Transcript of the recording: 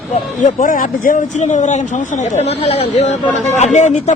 ইয়ে পরে আপনি যেভাবে ছিলেন এভাবে রাখেন, সমস্যা নাই তো। মাথা লাগান, যেভাবে আপনি মিথ্যা।